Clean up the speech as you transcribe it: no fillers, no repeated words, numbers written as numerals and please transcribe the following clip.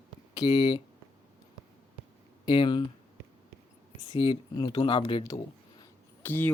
KMCর নতুন আপডেট দেবো। কী?